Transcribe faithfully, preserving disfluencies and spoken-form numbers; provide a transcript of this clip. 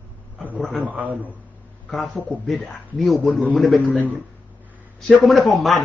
Alquran. Ka fo ko bid'a ni o bondi mo ne be tulaje se ko mo ne fo.